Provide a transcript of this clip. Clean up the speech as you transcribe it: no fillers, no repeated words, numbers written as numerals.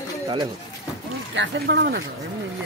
তাহলে হতো। ক্যাসেট বানাবে না তো এমনি।